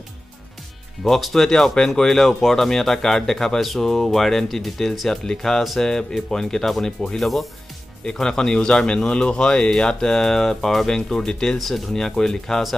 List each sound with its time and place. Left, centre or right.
1.0 s speech: centre
11.5 s speech: centre